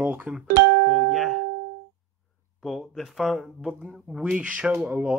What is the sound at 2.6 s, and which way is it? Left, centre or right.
Speech, centre.